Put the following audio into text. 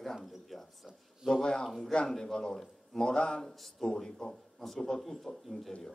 Grande piazza, dove ha un grande valore morale, storico, ma soprattutto interiore.